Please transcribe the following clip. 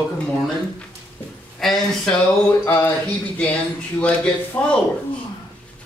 Book of Mormon. And so he began to get followers.